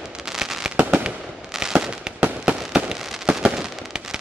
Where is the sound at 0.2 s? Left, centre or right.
Centre.